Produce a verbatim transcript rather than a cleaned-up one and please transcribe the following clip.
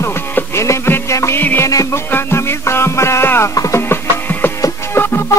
Vienen frente a mí, vienen buscando mi sombra.